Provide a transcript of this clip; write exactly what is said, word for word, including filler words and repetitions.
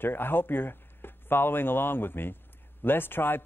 I hope you're following along with me. Let's try.